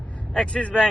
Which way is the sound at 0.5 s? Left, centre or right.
Left.